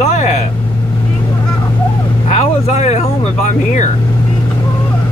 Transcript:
I at? How was I at home if I'm here?